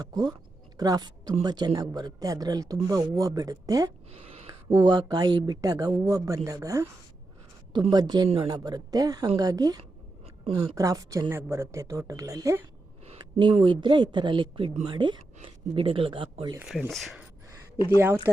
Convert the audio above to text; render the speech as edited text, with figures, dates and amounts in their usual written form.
ಸಾಕು, ಕ್ರಾಫ್ಟ್ ತುಂಬ ಚೆನ್ನಾಗಿ ಬರುತ್ತೆ. ಅದರಲ್ಲಿ ತುಂಬ ಹೂವು ಬಿಡುತ್ತೆ. ಹೂವು ಕಾಯಿ ಬಿಟ್ಟಾಗ, ಹೂವು ಬಂದಾಗ ತುಂಬ ಜೇನುನೊಣ ಬರುತ್ತೆ. ಹಾಗಾಗಿ ಕ್ರಾಫ್ಟ್ ಚೆನ್ನಾಗಿ ಬರುತ್ತೆ ತೋಟಗಳಲ್ಲಿ. ನೀವು ಇದ್ದರೆ ಈ ಥರ ಲಿಕ್ವಿಡ್ ಮಾಡಿ ಗಿಡಗಳಿಗೆ ಹಾಕ್ಕೊಳ್ಳಿ ಫ್ರೆಂಡ್ಸ್. ಇದು ಯಾವ ಥರ.